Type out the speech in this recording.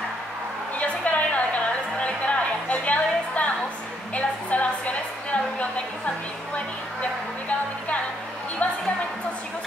Y yo soy Carolina del canal Esquina Literaria. El día de hoy estamos en las instalaciones de la Biblioteca Infantil y Juvenil de República Dominicana y básicamente estos chicos